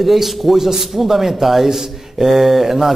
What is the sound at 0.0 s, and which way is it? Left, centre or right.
A man's voice, centre.